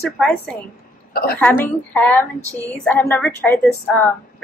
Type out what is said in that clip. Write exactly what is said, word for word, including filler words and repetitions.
Surprising. Oh. Having ham and cheese. I have never tried this um,